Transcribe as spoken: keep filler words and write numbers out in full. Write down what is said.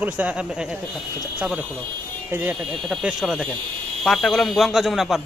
চারপারে খোলো। এই যে এটা পেস্ট করা দেখেন, পাটটা করলাম গঙ্গা যমুনা পাট।